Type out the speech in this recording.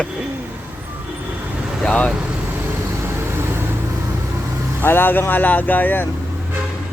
Yan. Alagang alaga yan.